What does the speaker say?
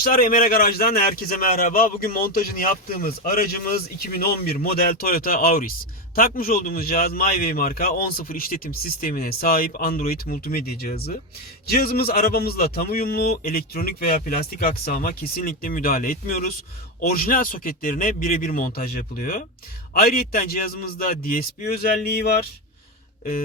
Arkadaşlar, Emere Garaj'dan herkese merhaba. Bugün montajını yaptığımız aracımız 2011 model Toyota Auris. Takmış olduğumuz cihaz MyWay marka 10.0 işletim sistemine sahip Android multimedya cihazı. Cihazımız arabamızla tam uyumlu, elektronik veya plastik aksama kesinlikle müdahale etmiyoruz. Orijinal soketlerine birebir montaj yapılıyor. Ayrıyeten cihazımızda DSP özelliği var.